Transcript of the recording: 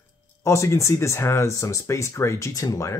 Also, you can see this has some space gray G10 liner.